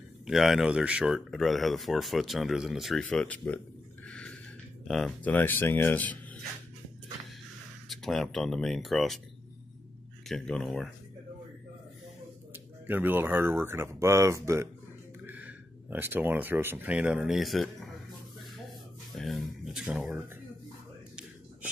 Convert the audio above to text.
Yeah, I know they're short. I'd rather have the 4 foots under than the 3 foots, but the nice thing is it's clamped on the main cross. Can't go nowhere. Gonna be a little harder working up above, but I still want to throw some paint underneath it, and it's gonna work.